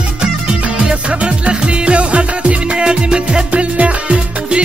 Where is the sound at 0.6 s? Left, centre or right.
Right.